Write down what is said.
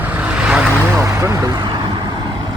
മഞ്ഞും ഒക്കെ ഉണ്ട്.